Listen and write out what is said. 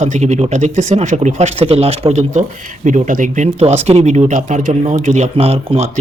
থেকে ভিডিওটা দেখতেছেন, আশা করি ফার্স্ট থেকে লাস্ট পর্যন্ত ভিডিওটা দেখবেন। তো আজকের এই ভিডিওটা আপনার জন্য, যদি আপনার কোনো আত্মীয়।